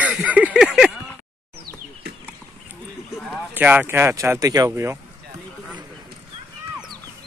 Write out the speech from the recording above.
क्या क्या चाहते क्या हो?